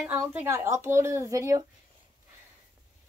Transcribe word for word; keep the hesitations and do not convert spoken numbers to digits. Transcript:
I don't think I uploaded this video.